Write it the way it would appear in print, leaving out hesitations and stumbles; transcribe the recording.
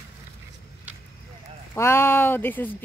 Wow, this is